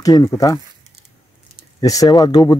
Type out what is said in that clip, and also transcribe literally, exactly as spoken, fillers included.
Químico, tá? Esse é o adubo.